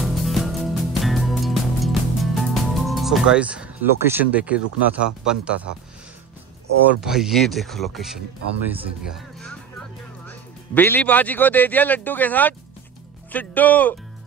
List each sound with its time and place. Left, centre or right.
0.0 s music: centre
5.0 s speech: centre
7.0 s speech: centre
9.1 s music: centre
10.2 s speech: centre